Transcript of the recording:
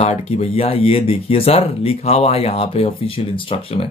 की भैया ये देखिए सर, लिखा हुआ यहाँ पे ऑफिशियल इंस्ट्रक्शन है।